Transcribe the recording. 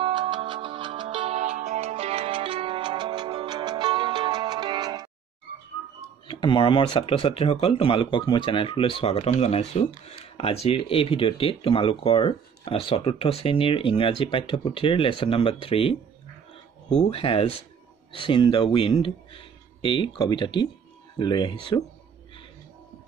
মৰমৰ ছাত্ৰ ছাত্ৰীসকল, তোমালোকক মোৰ চেনেলটোলৈ স্বাগতম জনাইছোঁ। আজিৰ এই ভিডিঅ'টিত তোমালোকৰ চতুৰ্থ শ্ৰেণীৰ ইংৰাজী পাঠ্যপুথিৰ lesson number 3, "Who Has Seen the Wind", এই কবিতাটি লৈ আহিছোঁ।